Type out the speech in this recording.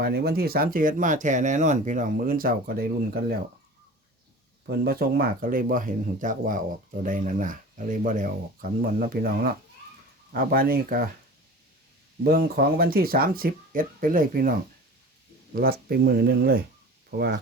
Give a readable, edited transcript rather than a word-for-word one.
ในวันที่31มาแท้แน่นอนพี่น้องมื้ออื่นเช้าก็ได้รุ่นกันแล้ว เพิ่นบ่ส่งมาก็เลยบ่เห็นหูจักว่าออกตัวใดนั่นน่ะก็เลยบ่ได้ออกคำนวณเนาะพี่น้องเนาะ เอาบานี้ก็ เบิ่งของวันที่31ไปเลยพี่น้อง ลัดไปมือหนึงเลย เพราะว่า